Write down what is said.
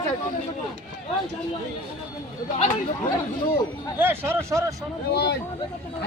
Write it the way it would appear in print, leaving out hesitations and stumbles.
সরো সরো সরো।